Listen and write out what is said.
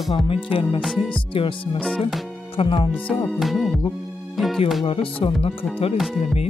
Devamı gelmesini istiyorsanız kanalımıza abone olup videoları sonuna kadar izlemeyi.